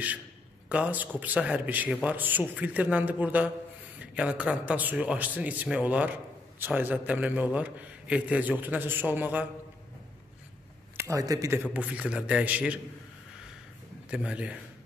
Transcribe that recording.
Qaz, kupça, hər bir şey var. Su filtrləndir burada. Yəni krantdan suyu açsın, içmək olar. Çay zad dəmləmək olar. Ehtiyac yoxdur nəsə su almağa. Ayda bir dəfə bu filtrlər dəyişir. Deməli.